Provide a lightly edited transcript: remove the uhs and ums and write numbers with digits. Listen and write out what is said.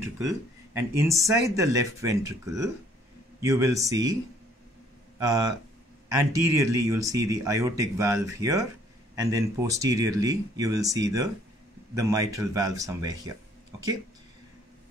Ventricle, and inside the left ventricle you will see anteriorly you will see the aortic valve here, and then posteriorly you will see the mitral valve somewhere here. Okay.